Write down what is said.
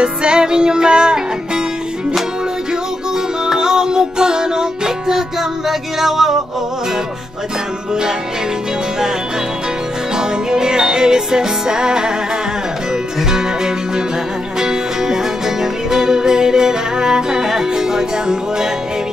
Ebinyuma ndi mulujuguma omukwano gw'ettaka mbagirawo, otambula ebinyuma, onyumya ebisesa, otambula ebinyuma, nankanyumira lubeerera, otambula.